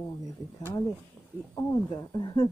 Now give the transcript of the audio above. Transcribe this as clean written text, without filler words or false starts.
Ove detalje i onda.